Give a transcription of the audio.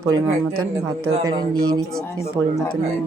পরিমাণ মতন ভাত তরকারি নিয়ে নিচ্ছি, পরিমাণ মতন।